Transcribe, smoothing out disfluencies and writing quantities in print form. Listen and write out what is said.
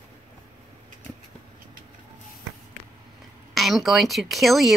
I'm going to kill you.